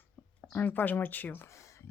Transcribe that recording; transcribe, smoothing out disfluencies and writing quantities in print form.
Паж мечів.